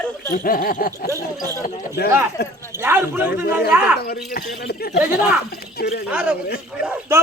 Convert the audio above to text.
யாரு புள்ள கொடுத்துருக்காங்க? யார?